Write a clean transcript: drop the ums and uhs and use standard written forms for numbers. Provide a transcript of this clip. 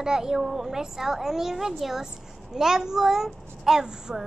That you won't miss out any videos. Never, ever.